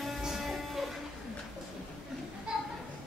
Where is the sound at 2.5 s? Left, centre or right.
Right.